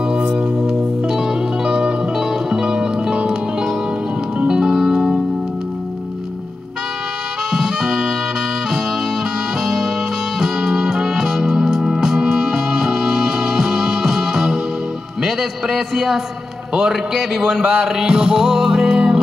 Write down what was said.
Me desprecias porque vivo en barrio pobre.